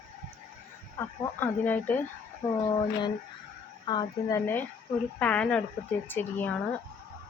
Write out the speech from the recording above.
അപ്പോൾ അതിനായിട്ട് ഞാൻ ആദ്യം തന്നെ ഒരു പാൻ അടുപ്പത്ത് വെച്ചിരിക്കുകയാണ്.